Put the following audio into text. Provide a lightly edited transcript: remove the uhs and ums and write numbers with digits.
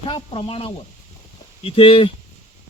मोठ्या प्रमाणावर इथे.